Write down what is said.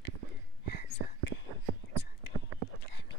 It's okay, it's okay. Let me